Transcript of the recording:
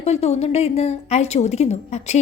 തോന്നുന്നുണ്ടോ എന്ന് അയാൾ ചോദിക്കുന്നു. പക്ഷേ